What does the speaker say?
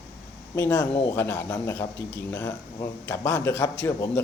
ไม่น่าโง่ขนาดนั้นนะครับ จริง ๆ นะฮะกลับบ้านเถอะครับ เชื่อผมเถอะ。